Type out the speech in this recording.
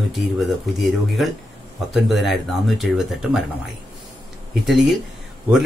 120 പുതിയ രോഗികൾ, 19,478 മരണമായി. ഇറ്റലിയിൽ 1.